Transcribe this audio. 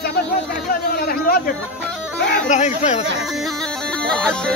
رحيم شوي.